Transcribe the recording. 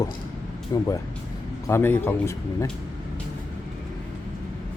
이건 뭐야? 과메기 가공식품이네.